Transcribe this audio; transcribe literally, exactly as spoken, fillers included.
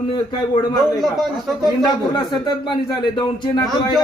काय घोडं मारलंय का? दौंडला पाणी सतत इंदापूरला सतत पाणी चाललंय. दौंडचे नातेवाईक.